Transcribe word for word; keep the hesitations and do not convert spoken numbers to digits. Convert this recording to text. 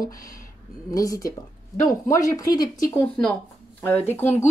N'hésitez pas. Donc, moi, j'ai pris des petits contenants, euh, des compte-gouttes.